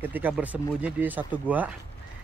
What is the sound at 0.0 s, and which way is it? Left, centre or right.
Speech, centre.